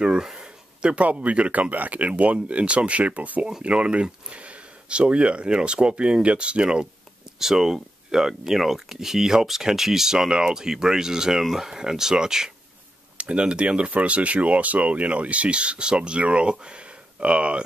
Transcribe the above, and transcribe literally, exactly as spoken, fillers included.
They're, they're probably gonna come back in one, in some shape or form. You know what I mean? So yeah, you know, Scorpion gets, you know, so, uh, you know, he helps Kenshi's son out, he raises him and such. And then at the end of the first issue also, you know, you see Sub-Zero, uh,